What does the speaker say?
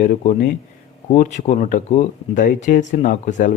ఏరుకొని కూర్చుకొనుటకు దయచేసి నాకు సెలవు.